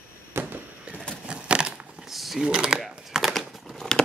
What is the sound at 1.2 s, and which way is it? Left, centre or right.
Crushing, centre.